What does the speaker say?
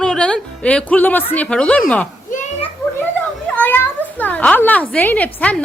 Oranın kurulamasını yapar, olur mu? Zeynep buraya da oluyor, ayağım ıslandı. Allah Zeynep sen.